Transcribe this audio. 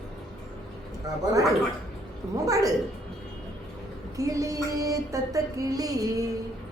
ആ, പാട്. പാട്. മോൻ പാട്. കിളിയേ തത്ത കിളിയേ.